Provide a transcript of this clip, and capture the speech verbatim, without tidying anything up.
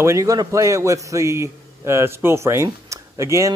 When you're going to play it with the uh, spool frame, again,